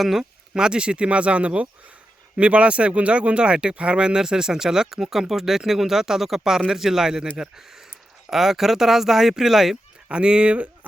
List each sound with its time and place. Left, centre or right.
0.0 s speech: centre
8.3 s speech: centre
10.1 s speech: centre